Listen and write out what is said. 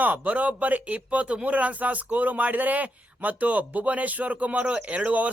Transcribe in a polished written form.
ಬರೋಬ್ಬರಿ 23 runs score ಮಾಡಿದ್ದಾರೆ. ಮತ್ತು ಭುವನೇಶ್ವರ್ ಕುಮಾರ್ 2 ಓವರ್ಸ್.